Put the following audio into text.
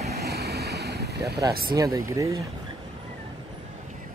Aqui é a pracinha da igreja.